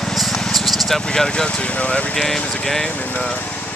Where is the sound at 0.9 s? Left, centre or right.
Centre.